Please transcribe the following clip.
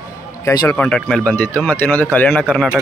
Casual contract ಮೇಲೆ ಬಂದಿತ್ತು. ಮತ್ತು ಇನ್ನೊಂದು ಕಲ್ಯಾಣ ಕರ್ನಾಟಕ.